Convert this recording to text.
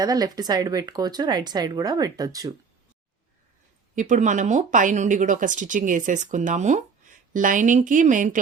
కదా, left side పెట్టుకోవచ్చు, right side కూడా పెట్టొచ్చు. ఇప్పుడు మనము పైనుండి కూడా ఒక స్టిచ్చింగ్ వేసేసుకుందాము. లైనింగ్కి మెయిన్.